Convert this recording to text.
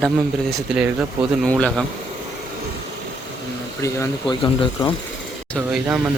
கடம்பம் பிரதேசத்தில் இருக்கிற பொது நூலகம். இப்படி வந்து போய் கொண்டிருக்கிறோம். ஸோ இதான் வந்து.